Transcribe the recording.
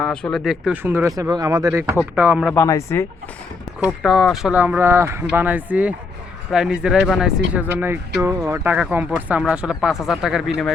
আসলে দেখতেও সুন্দর হয়েছে এবং আমাদের এই খোপটাও আমরা বানাইছি, খোপটাও আসলে আমরা বানাইছি, প্রায় নিজেরাই বানাইছি, সেজন্য একটু টাকা কম পড়ছে। আমরা আসলে 5000 টাকার বিনিময়ে।